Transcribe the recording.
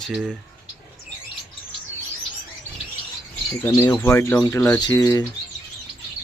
এখানে white long tail আছে।